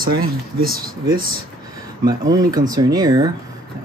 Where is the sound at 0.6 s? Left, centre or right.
Right.